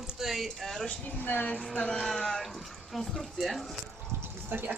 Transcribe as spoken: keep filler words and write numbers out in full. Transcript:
Tutaj e, roślinne stala konstrukcje. Jest takie.